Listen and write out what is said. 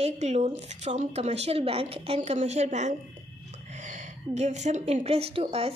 Take loans from commercial bank and commercial bank give some interest to us.